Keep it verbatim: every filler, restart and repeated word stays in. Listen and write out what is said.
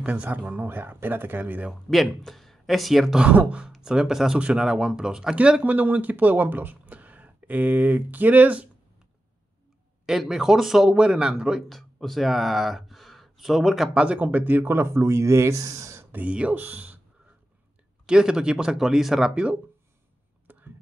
Pensarlo, ¿no? O sea, espérate que haga el video. Bien, es cierto, se voy a empezar a succionar a OnePlus. Aquí le recomiendo un equipo de OnePlus. Eh, ¿Quieres el mejor software en Android? O sea, software capaz de competir con la fluidez de iOS. ¿Quieres que tu equipo se actualice rápido?